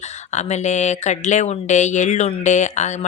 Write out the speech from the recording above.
ಆಮೇಲೆ ಕಡಲೆ ಉಂಡೆ, ಎಳ್ಳುಂಡೆ.